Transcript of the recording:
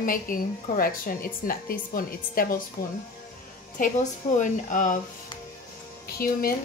Making correction, it's not teaspoon, it's tablespoon. Tablespoon of cumin.